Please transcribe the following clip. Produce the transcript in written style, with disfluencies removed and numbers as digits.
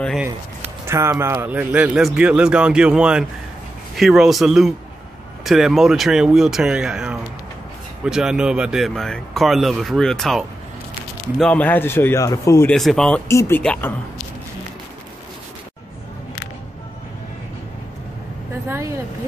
Hand. Time out. Let's go and give one hero salute to that Motor Trend wheel turn. What y'all know about that, man? Car lover, for real talk. You know I'm gonna have to show y'all the food that's if I don't eat it. That's not even a